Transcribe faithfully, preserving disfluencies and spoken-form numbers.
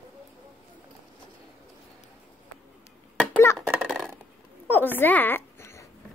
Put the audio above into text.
Plop. What was that?